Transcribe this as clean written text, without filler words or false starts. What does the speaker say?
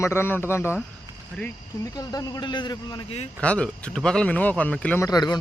Kilometre అన్న ఉంటుందంట. అరే కిందికి వెళ్ళడానికి కూడా లేదు రేపు మనకి. కాదు, చుట్టుపక్కల మినిమం ఒక 1 కిలోమీటర్ అడిగి.